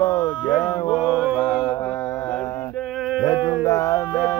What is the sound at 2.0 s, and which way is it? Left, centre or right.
Mantra, left.